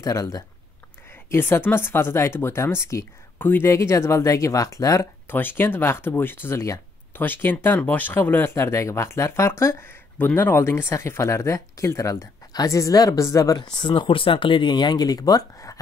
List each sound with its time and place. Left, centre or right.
0.0 s speech: left
1.3 s speech: left
3.3 s speech: left
3.7 s speech: left
5.3 s speech: left
8.5 s speech: left
10.1 s speech: left
14.7 s speech: left